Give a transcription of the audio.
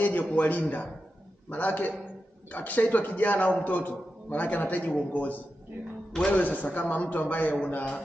Kuwalinda? Maanake akishaitwa kijana au mtoto, maanake anahitaji uongozi. Wewe sasa kama mtu ambaye una